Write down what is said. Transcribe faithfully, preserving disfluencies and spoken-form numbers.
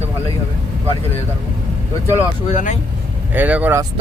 তো ভালোই হবে, বাড়ি চলে যেতে পারবো। তো চলো, অসুবিধা নেই। এই দেখো রাস্তা।